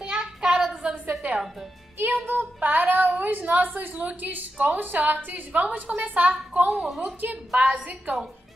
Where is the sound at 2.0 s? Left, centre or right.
Right.